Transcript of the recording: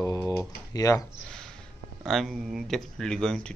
So yeah, I'm definitely going to